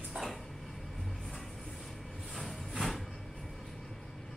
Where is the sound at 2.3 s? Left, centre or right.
Centre.